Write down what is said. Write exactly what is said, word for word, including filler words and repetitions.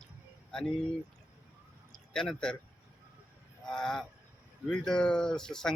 आणि त्यानंतर विविध संघ.